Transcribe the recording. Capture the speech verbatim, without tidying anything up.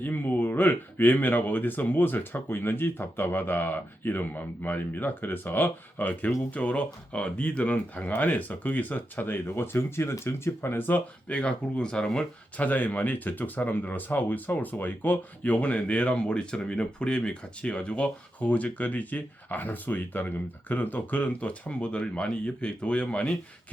인물을 외면하고 어디서 무엇을 찾고 있는지 답답하다, 이런 말입니다. 그래서 어, 결국적으로 어, 리더는 당 안에서 거기서 찾아야 되고 정치는 정치판에서 뼈가 굵은 사람을 찾아야만이 저쪽 사람들하고 싸우, 싸울 수가 있고 요번에 내란몰이처럼 이런 프레임이 같이 해가지고 허우적거리지 않을 수 있다는 겁니다. 그런 또 그런 또 참모들을 많이 옆에 둬야만이.